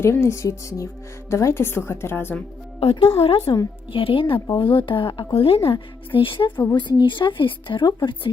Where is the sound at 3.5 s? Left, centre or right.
Left.